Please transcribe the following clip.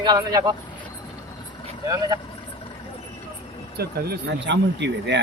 Chamundi TV.